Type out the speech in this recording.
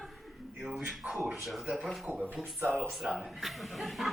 I mówisz, kurczę, wdepłem w kupę, but cały obsrany.